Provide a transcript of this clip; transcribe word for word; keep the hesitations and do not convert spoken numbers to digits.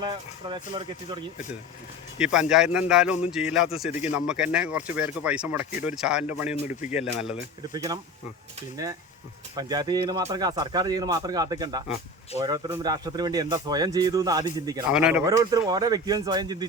പ്രദേശത്തുള്ളവർക്ക് എത്തി തുടങ്ങി. എത്തുന്നത്. ഈ പഞ്ചായത്തിന് എന്തായാലും ഒന്നും ചെയ്യില്ലാത്ത സ്ഥിതിക്ക് നമുക്ക് തന്നെ കുറച്ച് പേർക്ക് പൈസ മുടക്കിയിട്ട് ഒരു ചാലിന്റെ പണിയൊന്നും എടുപ്പിക്കുകയല്ലേ നല്ലത്? എടുപ്പിക്കണം. പിന്നെ പഞ്ചായത്ത് ചെയ്യുന്ന മാത്രം കാ- സർക്കാർ ചെയ്യുന്ന മാത്രം കാത്തിക്കണ്ട. ഓരോരുത്തരും രാഷ്ട്രത്തിന് വേണ്ടി എന്താ സ്വയം ചെയ്തു എന്ന് ആദ്യം ചിന്തിക്കണം. അവനവന്റെ ഓരോരുത്തരും ഓരോ വ്യക്തികളും സ്വയം ചിന്തിച്ചു.